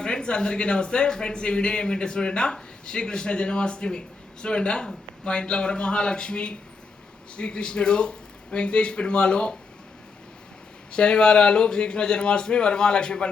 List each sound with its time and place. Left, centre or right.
0.0 s speech: left
10.9 s speech: left